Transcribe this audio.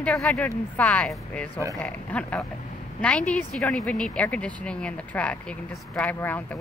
Under 105 is okay. 90s, you don't even need air conditioning in the truck. You can just drive around with the